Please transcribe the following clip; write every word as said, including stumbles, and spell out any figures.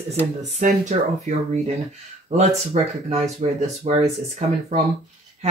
Is in the center of your reading. Let's recognize where this worries is coming from.